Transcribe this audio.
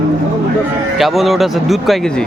কেবল ওটা আছে। দুধ কয় কেজি?